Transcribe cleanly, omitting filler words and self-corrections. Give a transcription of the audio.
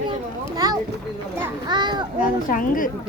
ശംഖ്.